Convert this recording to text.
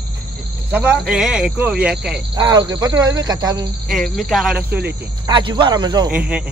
Ça va? Eh, ko bien kay. Ah, ok. Patron, i bɛ ka taa min? Eh, n bɛ taga so le ten. Ah, tu vas à la maison?